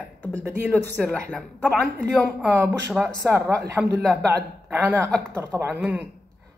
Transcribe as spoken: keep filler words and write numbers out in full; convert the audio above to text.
الطب البديل وتفسير الأحلام. طبعا اليوم آه، بشرى سارة الحمد لله بعد عناء أكثر طبعا من.